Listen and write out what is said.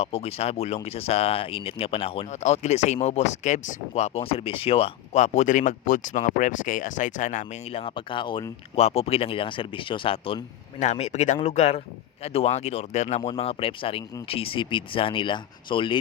Gwapo gid siya, bulong gid siya sa init nga panahon. Shout out gali sa imo, Boss Kebs. Gwapo ang serbisyo ah. Gwapo diri mag-foods, mga preps, kay aside sa nami ang ilang nga pagkaon, gwapo pa gid ang ilang serbisyo sa aton. Nami pa gid ang lugar. Kaduwa nga gid order namon, mga preps, aring cheesy pizza nila. Solid.